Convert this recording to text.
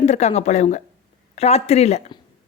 இருந்திருக்காங்க போல இவங்க ராத்திரியில்.